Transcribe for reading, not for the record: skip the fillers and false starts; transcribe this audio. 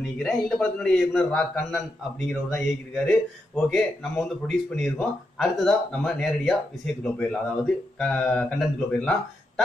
பண்ணிக்கிறேன். இந்த படத்தினுடைய இயக்குனர் ரா கண்ணன் அப்படிங்கிறவர் தான் இயக்கியிருக்காரு. ஓகே, நம்ம வந்து ப்ரொடியூஸ் பண்ணியிருக்கோம். அடுத்ததாக நம்ம நேரடியாக விஷயத்துக்குள்ள போயிடலாம், அதாவது கண்டென்ட்டுக்குள்ள போயிடலாம்.